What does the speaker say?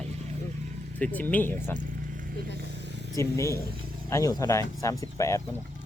ຊື່ຈິມมี่ว่าซั่น จิมมี่ อายุเท่าใด 38 มัน